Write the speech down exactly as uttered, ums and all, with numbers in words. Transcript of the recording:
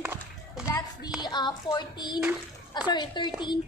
That's the uh, fourteen, uh, sorry, thirteen.